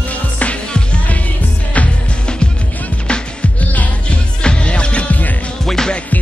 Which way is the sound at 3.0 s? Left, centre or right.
Left.